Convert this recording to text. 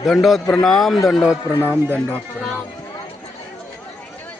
दंडवत प्रणाम, दंडवत प्रणाम, दंडवत प्रणाम.